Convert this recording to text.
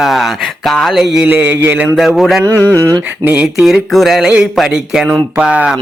காலையிலே எழுந்தவுடன் நீ திருக்குறளை படிக்கணும்பா.